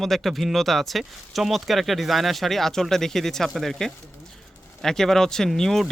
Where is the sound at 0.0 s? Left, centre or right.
Centre.